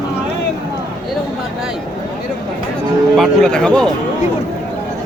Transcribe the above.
বাটগুলো দেখাবো।